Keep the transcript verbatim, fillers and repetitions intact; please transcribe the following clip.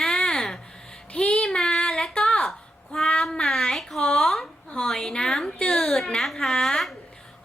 ที่มาและก็ความหมายของหอยน้ำจืดนะคะ